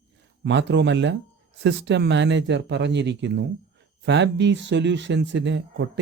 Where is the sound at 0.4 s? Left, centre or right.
Right.